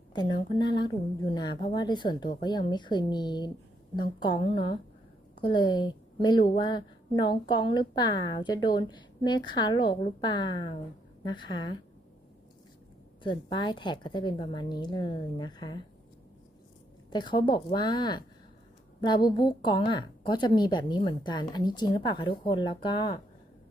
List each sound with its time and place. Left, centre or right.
0.1 s a woman's voice: centre
13.2 s a woman's voice: left
17.1 s a woman's voice: centre